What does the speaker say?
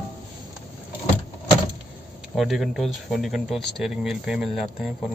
Audio controls, phone control steering wheel पे मिल जाते हैं।